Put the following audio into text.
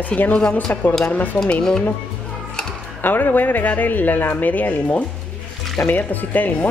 Así ya nos vamos a acordar más o menos, ¿no? Ahora le voy a agregar la media limón, la media tacita de limón.